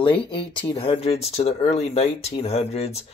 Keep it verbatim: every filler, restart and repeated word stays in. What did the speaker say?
Late eighteen hundreds to the early nineteen hundreds.